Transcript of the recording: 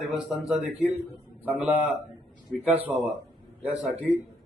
देवस्थानचा देखील चांगला विकास व्हावा यासाठी.